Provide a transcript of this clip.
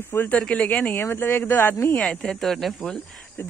फूल तोड़ के ले गए नहीं है, मतलब एक दो आदमी ही आए थे तोड़ने फूल। तो।